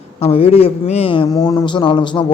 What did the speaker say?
நம்ம வீடியோ எப்பவுமே 3 நிமிஷம் 4 நிமிஷம் தான்.